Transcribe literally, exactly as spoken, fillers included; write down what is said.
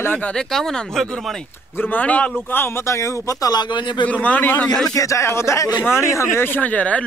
इलाका दे काम नाम। ओए गुरमानी। गुरमानी। लुका मता के पता लग वने। गुरमानी हमेशा हल्के जाया होता है। गुरमानी हमेशा जरा।